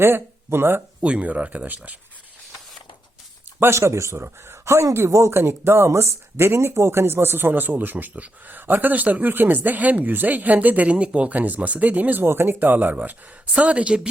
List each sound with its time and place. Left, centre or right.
0.0 s speech: right
1.0 s speech: right
3.6 s speech: right
4.2 s speech: right
10.9 s speech: right
12.2 s speech: right